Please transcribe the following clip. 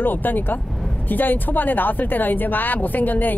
없다니까. 디자인 초반에 나왔을 때나 이제 막 못생겼네.